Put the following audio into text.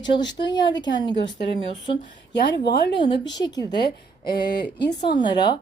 Çalıştığın yerde kendini gösteremiyorsun. Yani varlığını bir şekilde insanlara